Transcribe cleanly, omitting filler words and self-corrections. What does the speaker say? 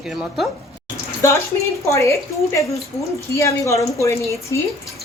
মতো। 10 মিনিট পরে 2 table spoon ঘি আমি গরম করে নিয়েছি।